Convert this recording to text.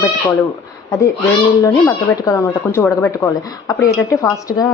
పెట్టుకోవాలి. అది వేడి నీళ్ళలోని మగ్గబెట్టుకోవాలన్నమాట, కొంచెం ఉడకబెట్టుకోవాలి. అప్పుడు ఏంటంటే ఫాస్ట్గా.